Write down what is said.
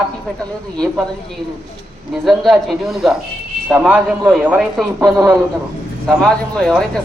Party పెట్టలేదు, ఏ పదవి చేయలేదు. నిజంగా జెన్యూన్గా సమాజంలో ఎవరైతే ఇబ్బందులలో ఉన్నారో, సమాజంలో ఎవరైతే